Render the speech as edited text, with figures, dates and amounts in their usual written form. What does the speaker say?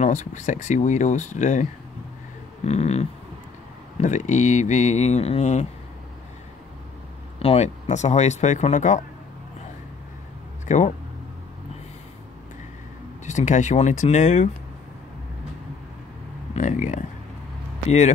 Nice sexy Weedles to do. Another Eevee. Alright, that's the highest Pokemon I got. Let's go up. Just in case you wanted to know. There we go. Beautiful.